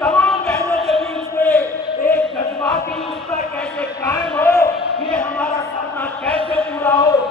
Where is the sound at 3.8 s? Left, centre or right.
Centre.